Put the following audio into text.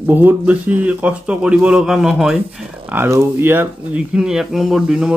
বহুত বেছি কষ্ট কৰিব লগা নহয়। আৰু ইয়াৰ যিখিনি 1 নম্বৰ, 2 নম্বৰ।